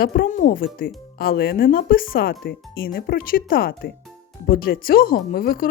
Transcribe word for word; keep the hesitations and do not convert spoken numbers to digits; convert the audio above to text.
Та промовити, але не написати і не прочитати. Бо для цього ми використовуємо.